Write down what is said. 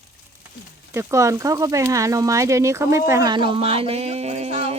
แต่ก่อนเขาก็ไปหาหน่อไม้ เดี๋ยวนี้เขาไม่ไปหาหน่อไม้แล้ว